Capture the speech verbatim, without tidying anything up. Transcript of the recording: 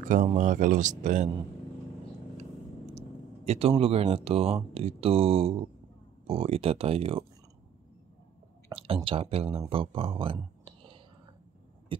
Welcome mga kalustan. Itong lugar na to, dito po itatayo ang chapel ng Pawpawan.